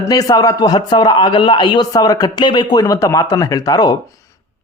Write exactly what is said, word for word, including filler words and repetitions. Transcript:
ಹದಿನೈದು ಸಾವಿರ ಅಥವಾ ಹತ್ತು ಸಾವಿರ ಆಗಲ್ಲ, ಐವತ್ತು ಸಾವಿರ ಕಟ್ಟಲೇಬೇಕು ಎನ್ನುವಂಥ ಮಾತನ್ನು ಹೇಳ್ತಾರೋ.